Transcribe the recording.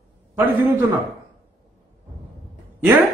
పడి తిరుగుతున్నారు. ఏ?